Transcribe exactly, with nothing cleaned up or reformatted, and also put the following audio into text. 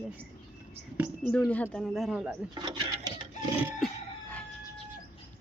दोन्ही हाताने धरावं लागेल.